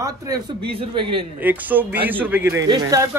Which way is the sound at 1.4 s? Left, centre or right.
Centre.